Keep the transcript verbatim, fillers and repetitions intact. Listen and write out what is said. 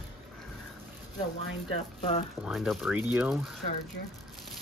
The wind up uh, Wind up radio. Charger.